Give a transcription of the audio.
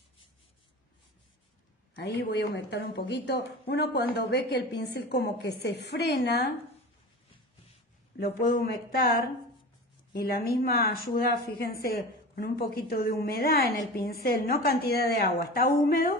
Ahí voy a humectar un poquito. Uno cuando ve que el pincel como que se frena, lo puedo humectar. Y la misma ayuda, fíjense, con un poquito de humedad en el pincel, no cantidad de agua, está húmedo.